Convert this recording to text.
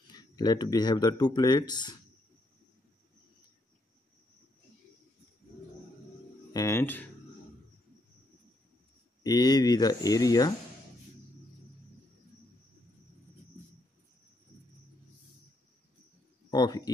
Let we have the two plates and A be the area of